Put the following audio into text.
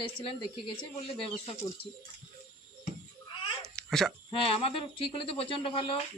এসেছিলেন, দেখে গেছে, বললে ব্যবস্থা করছি। আচ্ছা। হ্যাঁ, আমাদের ঠিক হলে তো প্রচণ্ড ভালো।